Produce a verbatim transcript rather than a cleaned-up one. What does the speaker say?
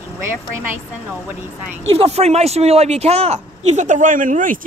We're a Freemason, or what are you saying? You've got Freemasonry all over your car. You've got the Roman wreath.